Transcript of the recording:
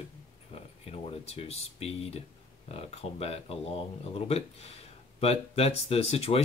In order to speed combat along a little bit. But that's the situation.